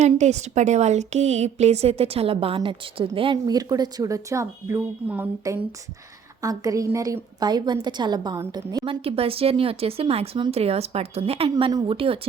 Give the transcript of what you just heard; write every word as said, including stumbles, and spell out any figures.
అంటే ఇష్టపడే వాళ్ళకి ఈ ప్లేస్ అయితే చాలా బాగా నచ్చుతుంది. అండ్ మీరు కూడా చూడొచ్చు, ఆ బ్లూ మౌంటైన్స్, ఆ గ్రీనరీ వైబ్ అంతా చాలా బాగుంటుంది. మనకి బస్ జర్నీ వచ్చేసి maximum three hours పడుతుంది. అండ్ మనం ఊటీ వచ్చి.